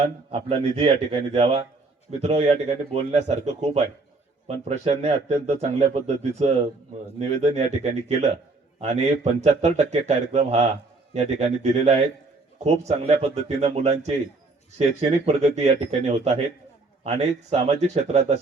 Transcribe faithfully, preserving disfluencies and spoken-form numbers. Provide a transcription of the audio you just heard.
आपला निधी या ठिकाणी द्यावा. मित्र, या ठिकाणी बोलण्यासारखं खूप आहे, पण प्रशांतने अत्यंत चांगल्या पद्धतीचं अं, निवेदन या ठिकाणी केलं आणि पंच्याहत्तर टक्के कार्यक्रम हा या ठिकाणी दिलेला आहे. खूप चांगल्या पद्धतीनं मुलांची शैक्षणिक प्रगती या ठिकाणी होत आहे आणि सामाजिक क्षेत्रात.